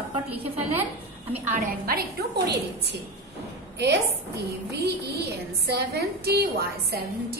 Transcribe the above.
ঝটপট লিখে ফেলেন, আমি আর একবার একটু পড়িয়ে দিচ্ছি। SEVEN 70 Y 70।